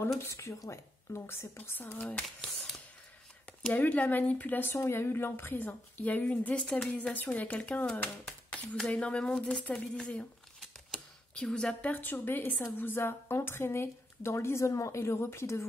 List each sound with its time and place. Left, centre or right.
0.3 s speech: left
1.8 s speech: left
2.2 s speech: centre
3.7 s speech: left
4.7 s a woman's voice: left
8.3 s speech: centre
11.3 s a woman's voice: centre
11.8 s a woman's voice: left
15.0 s speech: left